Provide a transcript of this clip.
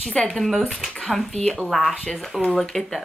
She said the most comfy lashes. Look at